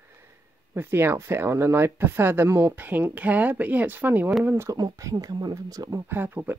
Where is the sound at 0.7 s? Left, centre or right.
Right.